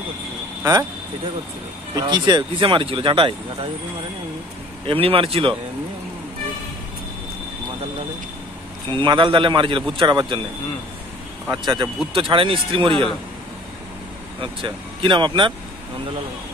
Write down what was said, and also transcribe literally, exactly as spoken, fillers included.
হ্যাঁ, সেটা করছিল। ওই কিসে কিসে মারিছিল? ঝাঁটায়? ঝাঁটাই মারেনি, এমনি মারছিল। এমনি মাদাল ডালে। মাদাল দালে মারছিল ভূত ছাড়াবার জন্য। আচ্ছা আচ্ছা, ভূত তো ছাড়েনি, স্ত্রী মরে গেল। আচ্ছা, কি নাম আপনার? নন্দলাল।